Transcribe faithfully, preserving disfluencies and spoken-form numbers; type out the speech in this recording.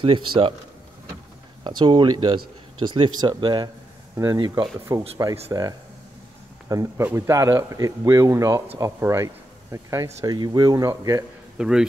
Lifts up. That's all it does. Just lifts up there, and then you've got the full space there. And but with that up, it will not operate. Okay, so you will not get the roof.